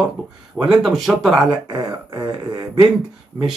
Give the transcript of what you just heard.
برضه، ولا انت متشطر على بنت مش.